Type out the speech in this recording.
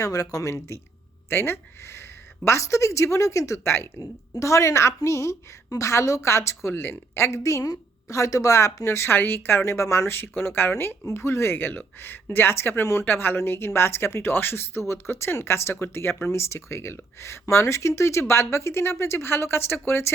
আমরা কমেন্ট দিই, তাই না? বাস্তবিক জীবনেও কিন্তু তাই। ধরেন আপনি ভালো কাজ করলেন একদিন, হয়তো বা আপনার শারীরিক কারণে বা মানসিক কোনো কারণে ভুল হয়ে গেল, যে আজকে আপনার মনটা ভালো নেই কিংবা আজকে আপনি একটু অসুস্থ বোধ করছেন, কাজটা করতে গিয়ে আপনার মিস্টেক হয়ে গেল। মানুষ কিন্তু এই যে বাদবাকি দিন আপনি যে ভালো কাজটা করেছেন।